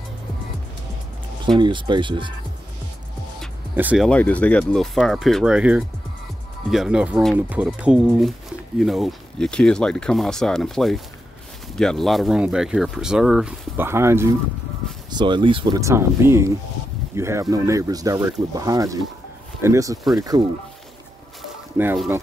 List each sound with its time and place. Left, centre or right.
1.6 s speech: centre
3.7 s speech: centre
20.0 s speech: centre
21.4 s a sound: centre